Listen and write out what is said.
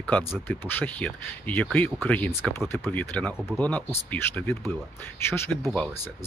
Камікадзе типу «Шахед», який українська протиповітряна оборона успішно відбила. Що ж відбувалося?